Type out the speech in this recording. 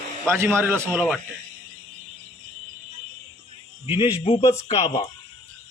बाजी मारेल असं मला वाटतंय. दिनेश बूबच का बा?